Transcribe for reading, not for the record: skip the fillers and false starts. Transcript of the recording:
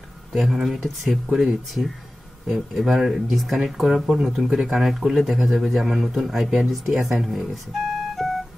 তো এখন আমি এটা সেভ করে দিচ্ছি। এবার ডিসকানেক্ট করার পর নতুন করে কানেক্ট করলে দেখা যাবে যে আমার নতুন আইপি অ্যাড্রেসটি অ্যাসাইন হয়ে গেছে।